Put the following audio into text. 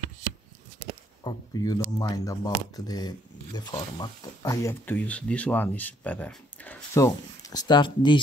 Hope you don't mind about the format. I have to use this one, is better. So start this.